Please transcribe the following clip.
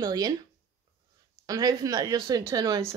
Million. I'm hoping that it just don't turn away.